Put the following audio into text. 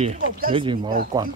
돼지 마구간.